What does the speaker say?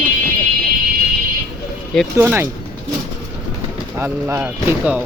একটুও নাই? আল্লাহ, কি কও।